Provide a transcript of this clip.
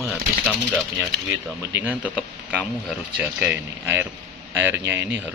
Habis kamu nggak punya duit, mendingan tetap kamu harus jaga ini airnya ini harus.